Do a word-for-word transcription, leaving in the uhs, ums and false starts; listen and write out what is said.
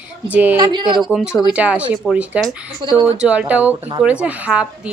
যে কীরকম ছবিটা আসে পরিষ্কার। তো জলটাও কী করেছে, হাফ দিয়ে।